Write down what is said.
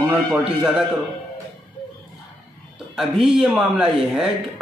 Communal politics ज़्यादा करो। तो अभी ये मामला ये है कि।